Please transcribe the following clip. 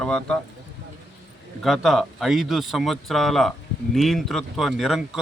తర్వాత గత 5 సంవత్సరాల నియంతృత్వ.